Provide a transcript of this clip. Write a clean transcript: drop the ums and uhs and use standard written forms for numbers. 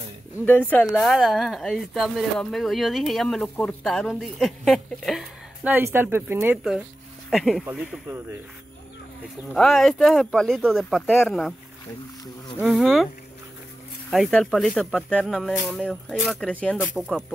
De ensalada. Ahí está, miren, amigo. Yo dije, ya me lo cortaron. Dije. No, ahí está el pepinito. El palito, pero de cómo Ah, este es el palito de paterna. Ahí está el palito de paterna, miren, amigos. Ahí va creciendo poco a poco.